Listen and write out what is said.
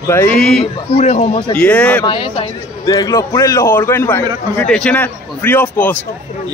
भाई पूरे होमोसेक्सुअल ये देख लो, पूरे लाहौर को इनविटेशन है, free of cost.